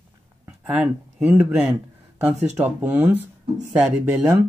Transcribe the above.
And hindbrain consists of pons, cerebellum.